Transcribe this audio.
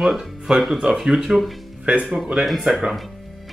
Wollt, folgt uns auf YouTube, Facebook oder Instagram.